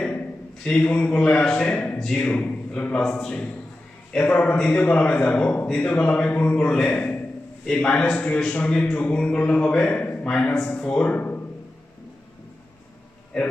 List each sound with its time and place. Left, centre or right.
0.6 s a man's voice: centre
10.3 s a man's voice: centre